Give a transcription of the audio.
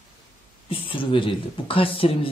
Bir sürü verildi. Bu kaç terimli?